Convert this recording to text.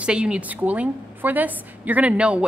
Say you need schooling for this, you're gonna know.